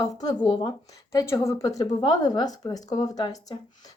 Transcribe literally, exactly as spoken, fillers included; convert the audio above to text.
Впливова. Те, чого ви потребували, вас обов'язково вдасться.